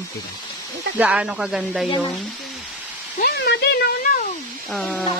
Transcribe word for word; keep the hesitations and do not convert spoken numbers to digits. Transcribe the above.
Gaano kaganda yung uh,